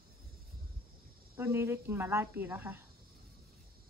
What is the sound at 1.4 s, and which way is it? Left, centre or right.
Speech, centre.